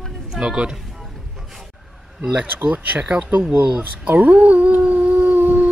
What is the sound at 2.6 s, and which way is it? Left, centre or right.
Speech, right.